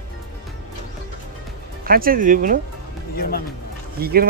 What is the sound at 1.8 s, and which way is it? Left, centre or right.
Speech, right.